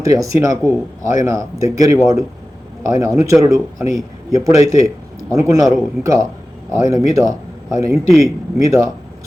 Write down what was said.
హసీనాకు ఆయన దగ్గరివాడు, ఆయన అనుచరుడు అని ఎప్పుడైతే అనుకున్నారో ఇంకా ఆయన మీద, ఆయన ఇంటి మీద.